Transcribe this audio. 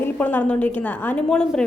ഇപ്പോൾ നടന്നുകൊണ്ടിരിക്കുന്ന അനുമോളും.